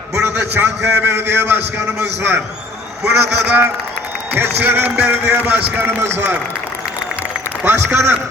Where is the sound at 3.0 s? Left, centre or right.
Centre.